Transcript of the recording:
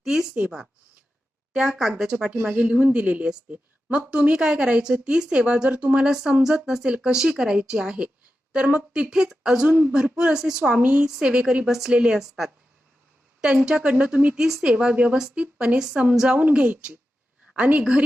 ती सेवा त्या कागदाच्या पाठीमागे लिहून दिलेली असते. मग तुम्ही काय करायचं, ती सेवा जर तुम्हाला समजत नसेल कशी करायची आहे, तर मग तिथेच अजून भरपूर असे स्वामी सेवेकरी बसलेले असतात, त्यांच्याकडनं तुम्ही ती सेवा व्यवस्थितपणे समजावून घ्यायची आणि घरी.